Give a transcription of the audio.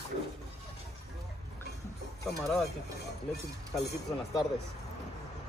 Camarada que le echo jalecitos en las tardes.